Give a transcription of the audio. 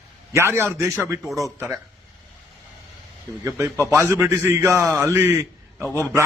ಯಾರ್ಯಾರು ದೇಶ ಬಿಟ್ಟು ಓಡೋಗ್ತಾರೆ? ಪಾಸಿಬಿಲಿಟೀಸ್ ಈಗ ಅಲ್ಲಿ ಒಬ್ಬ.